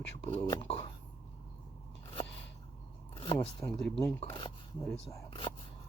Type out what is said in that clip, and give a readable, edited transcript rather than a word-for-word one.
Половинку. І ось так дрібненько нарізаю.